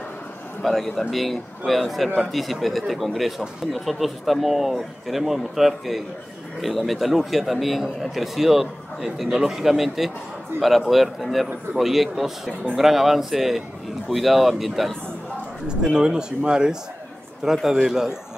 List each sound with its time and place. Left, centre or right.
0.7 s speech: centre
15.8 s speech: centre